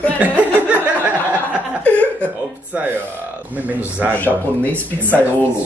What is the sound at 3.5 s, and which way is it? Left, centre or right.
Speech, right.